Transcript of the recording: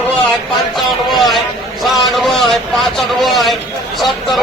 रुपये, 55 रुपये, 60 रुपये, 65 रुपये, 70.